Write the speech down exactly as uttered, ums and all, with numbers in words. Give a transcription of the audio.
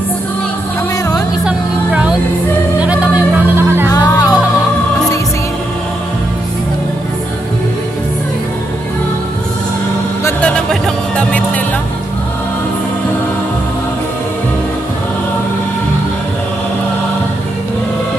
Ah, meron? Yung isang yung brown. Nakita mo yung brown na nakalakad? Ah, oo. Ah, sige, sige. Ganda naman ng damit nila.